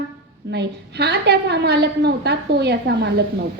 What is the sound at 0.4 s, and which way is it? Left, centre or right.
A woman's voice, right.